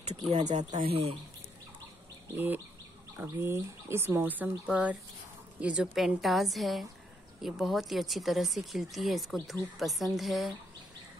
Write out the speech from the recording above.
किया जाता है। ये अभी इस मौसम पर ये जो पेंटाज है ये बहुत ही अच्छी तरह से खिलती है, इसको धूप पसंद है।